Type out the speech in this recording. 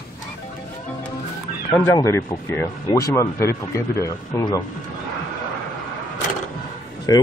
현장 대리뽑기예요. 오시면 대리뽑기 해드려요. 홍성. 자,